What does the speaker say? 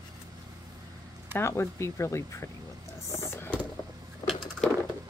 That would be really pretty with this.